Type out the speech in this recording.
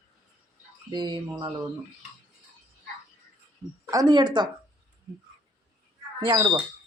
ദേ മൂന്നാൾ വന്നു. അത് നീ എടുത്തോ, നീ അങ്ങോട്ട് പോ.